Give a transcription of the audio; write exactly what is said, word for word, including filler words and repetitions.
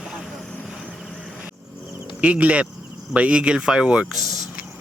Eaglet by Eagle Fireworks.